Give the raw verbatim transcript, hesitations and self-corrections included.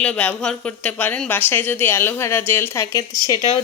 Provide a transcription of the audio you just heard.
ব্যবহার করতে পারেন। বাসায় যদি aloe vera gel থাকে সেটাও।